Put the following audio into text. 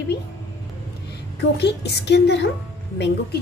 भी, क्योंकि इसके अंदर हम मैंगो की।